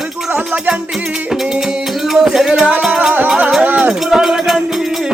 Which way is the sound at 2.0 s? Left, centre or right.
Centre.